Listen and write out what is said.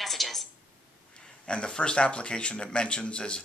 Messages. And the first application it mentions is